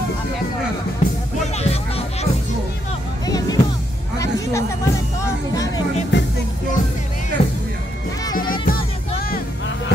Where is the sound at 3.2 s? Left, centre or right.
Centre.